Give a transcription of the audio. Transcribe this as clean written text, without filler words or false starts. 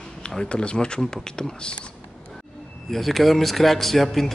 Ahorita les muestro un poquito más. Y así quedó, mis cracks, ya pinté.